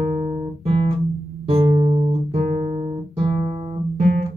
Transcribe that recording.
(no speech)